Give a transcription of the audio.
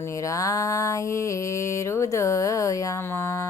राही हृदयामा.